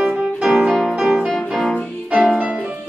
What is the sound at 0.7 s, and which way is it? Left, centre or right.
Music, centre.